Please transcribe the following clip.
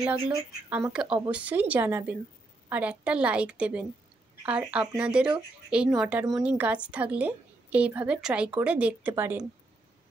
লাগলো আমাকে অবশ্যই জানাবেন আর একটা লাইক দেবেন। আর আপনাদেরও এই নটারমণি গাছ থাকলে এইভাবে ট্রাই করে দেখতে পারেন।